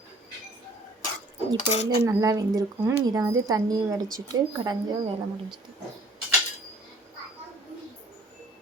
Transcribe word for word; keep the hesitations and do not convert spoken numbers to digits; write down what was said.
இப்போ வந்து நல்லா வெந்திருக்கும். இதை வந்து தண்ணியை வடிச்சிட்டு கடைஞ்சா வேலை முடிஞ்சுது.